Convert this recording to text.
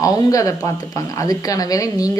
அவங்க அதை பார்த்துப்பாங்க. அதுக்கான வேலையை நீங்கள்.